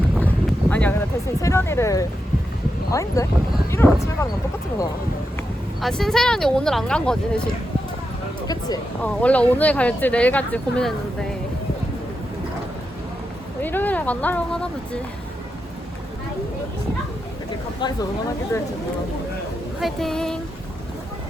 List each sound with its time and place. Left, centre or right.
0.7 s speech: centre
5.8 s speech: centre
8.4 s speech: centre
13.6 s speech: centre
19.8 s speech: centre